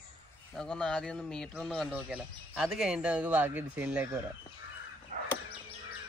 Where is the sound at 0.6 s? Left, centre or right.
Centre.